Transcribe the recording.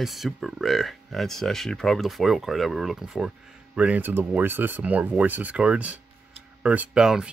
Super rare. That's actually probably the foil card that we were looking for. Ready into the Voiceless, some more Voiceless cards. Earthbound